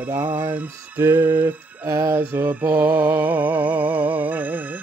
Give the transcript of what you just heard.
I'm stiff as a bar.